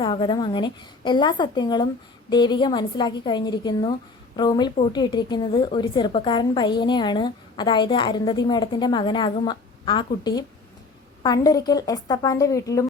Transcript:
സ്വാഗതം. അങ്ങനെ എല്ലാ സത്യങ്ങളും ദേവിക മനസ്സിലാക്കി കഴിഞ്ഞിരിക്കുന്നു. റൂമിൽ പൂട്ടിയിട്ടിരിക്കുന്നത് ഒരു ചെറുപ്പക്കാരൻ പയ്യനെയാണ്. അതായത് അരുന്ധതി മേഡത്തിന്റെ മകനാകും ആ കുട്ടി. പണ്ടൊരിക്കൽ എസ്തപ്പാന്റെ വീട്ടിലും.